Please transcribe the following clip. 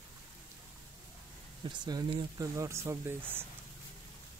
It's raining after lots of days.